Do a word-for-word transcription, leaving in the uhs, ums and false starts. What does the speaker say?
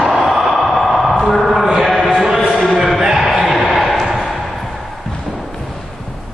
So everybody had a choice, he went back in.